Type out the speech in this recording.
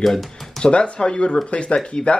Good. So that's how you would replace that key. That